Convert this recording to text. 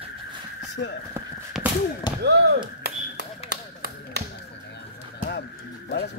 Balas.